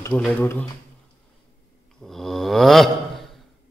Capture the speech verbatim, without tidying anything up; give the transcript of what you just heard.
పట్టుకో, లైట్ పట్టుకో. ఆ.